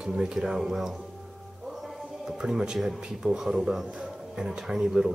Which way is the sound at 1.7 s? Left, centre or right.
Centre.